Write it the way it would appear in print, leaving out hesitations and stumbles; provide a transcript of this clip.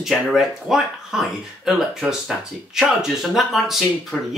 Generate quite high electrostatic charges, and that might seem pretty